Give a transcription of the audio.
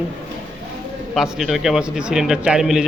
5 litre capacity cylinder 4 milli.